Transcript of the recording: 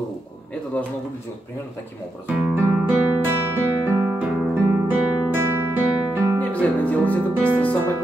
Руку. Это должно выглядеть вот примерно таким образом. Не обязательно делать это быстро, самое